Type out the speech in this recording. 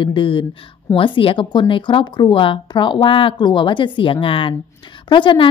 ดื่นๆหัวเสียกับคนในครอบครัวเพราะว่ากลัวว่าจะเสียงานเพราะฉะนั้น